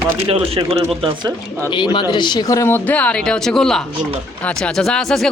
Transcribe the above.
মাদিটা হলো শেখরের মধ্যে আছে, আর এই মাদিরের শেখরের মধ্যে, আর এটা হচ্ছে গোল্লা। গোল্লা। আচ্ছা আচ্ছা, যা আছে আজকে।